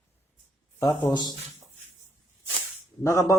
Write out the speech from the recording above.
Tapos, nakabaon.